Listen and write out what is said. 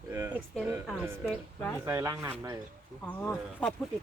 Extend space, right? ใส่ล่างน้ำได้ อ๋อ For put it.